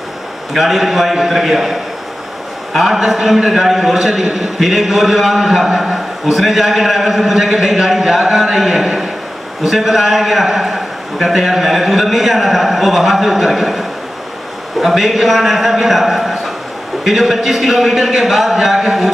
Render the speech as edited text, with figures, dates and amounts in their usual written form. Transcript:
गाड़ी रुकवाई, उतर गया। 8-10 किलोमीटर गाड़ी और चली, फिर एक और जवान उठा, उसने जाके ड्राइवर से पूछा कि भाई गाड़ी जा कहाँ रही है? उसे बताया गया। वो कहते यार मैंने तो उधर नहीं जाना था, वो वहां से उतर गया। अब एक जवान ऐसा भी था कि जो 25 किलोमीटर के बाद जाके पूछ।